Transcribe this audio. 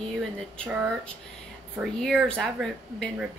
You in the church. For years, I've been